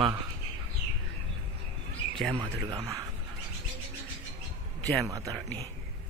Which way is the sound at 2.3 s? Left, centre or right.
Centre.